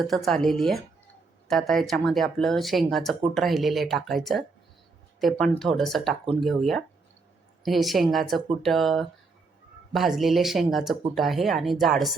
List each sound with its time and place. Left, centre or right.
0.0 s speech: centre